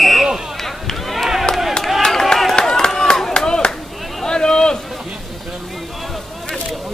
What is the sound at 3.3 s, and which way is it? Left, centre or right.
Clapping, left.